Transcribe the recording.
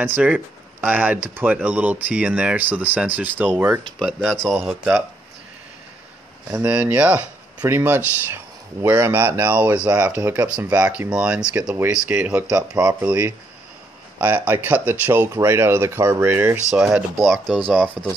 Sensor, I had to put a little T in there so the sensor still worked, but that's all hooked up. And then yeah, pretty much where I'm at now is I have to hook up some vacuum lines, get the wastegate hooked up properly. I cut the choke right out of the carburetor, so I had to block those off with those.